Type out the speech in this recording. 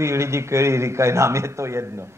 Lidi, kteří říkají, nám je to jedno.